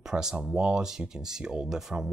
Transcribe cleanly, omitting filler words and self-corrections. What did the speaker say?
Press on wallets, you can see all different